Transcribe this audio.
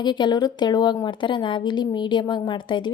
ಹಾಗೆ ಕೆಲವರು ತೆಳುವಾಗಿ ಮಾಡ್ತಾರೆ, ನಾವಿಲ್ಲಿ ಮೀಡಿಯಮಾಗಿ ಮಾಡ್ತಾಯಿದ್ದೀವಿ.